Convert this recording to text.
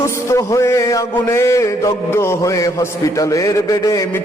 অসুস্থ হয়ে আগুনে দগ্ধ হয়ে হসপিটালের বেডে।